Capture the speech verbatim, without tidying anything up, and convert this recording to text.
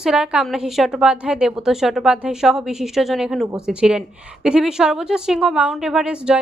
কামনাশিস চট্টোপাধ্যায়, দেবতোষ চট্টোপাধ্যায় সহ বিশিষ্টজন এখানে উপস্থিত ছিলেন। পৃথিবীর সর্বোচ্চ শৃঙ্গ মাউন্ট এভারেস্ট জয়।